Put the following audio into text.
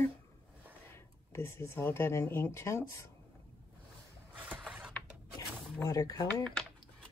This is all done in Inktense watercolor.